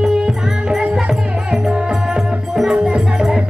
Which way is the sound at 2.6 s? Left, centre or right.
Centre.